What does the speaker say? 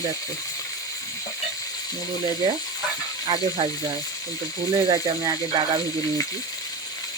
দেখো মুড়ো লেজে আগে ভাজতে হয়, কিন্তু ভুল হয়ে গেছে, আমি আগে দাগা ভেজে নিয়েছি।